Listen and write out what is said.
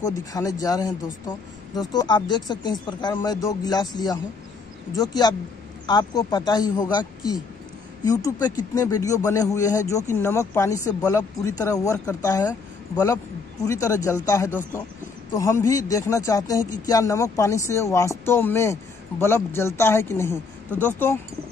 को दिखाने जा रहे हैं दोस्तों। आप देख सकते हैं इस प्रकार मैं दो गिलास लिया हूँ, जो कि आपको पता ही होगा कि YouTube पे कितने वीडियो बने हुए हैं जो कि नमक पानी से बल्ब पूरी तरह वर्क करता है, बल्ब पूरी तरह जलता है दोस्तों। तो हम भी देखना चाहते हैं कि क्या नमक पानी से वास्तव में बल्ब जलता है कि नहीं। तो दोस्तों।